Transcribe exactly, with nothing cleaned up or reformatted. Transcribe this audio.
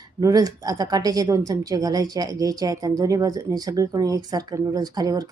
Noodles आता काट्याचे दोन चमचे घालायचे घ्यायचे आहेत आणि दोन्ही बाजूने सगळीकडून एकसारखं नूडल्स खालीवर.